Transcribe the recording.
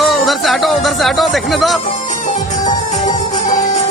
उधर से हटो, उधर से हटो, देखने दो।